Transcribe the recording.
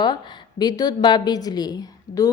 বিদ্যুৎ বা বিজলি।